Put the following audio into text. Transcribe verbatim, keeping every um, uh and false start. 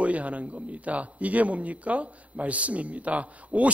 하는 겁니다. 이게 뭡니까? 말씀입니다.